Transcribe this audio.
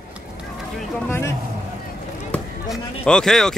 이것만 해? 이것만 해? 오케이, 오케이.